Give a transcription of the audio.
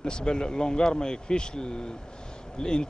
بالنسبة ل l'hangar ما يكفيش.